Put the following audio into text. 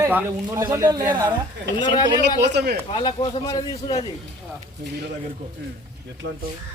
వాళ్ళ కోసమే. వాళ్ళ కోసం అది తీసుడు అది. నువ్వు వీళ్ళ దగ్గరకు ఎట్లా అంటావు?